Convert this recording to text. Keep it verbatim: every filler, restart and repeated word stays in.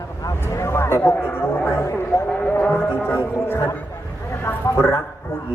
แต่พวกเองรู้ไหม ว่าในใจของฉัน รักผู้หญิง